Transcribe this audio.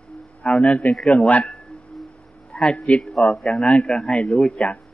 เอานั้นเป็นเครื่องวัด ถ้าจิตออกจากนั้นก็ให้รู้จัก